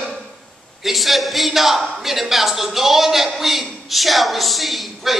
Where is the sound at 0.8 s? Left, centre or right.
Centre.